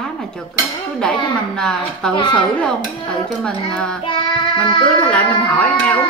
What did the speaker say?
Mà trực á, cứ để cho mình tự xử luôn, tự cho mình cứ lại mình hỏi mẹ uống.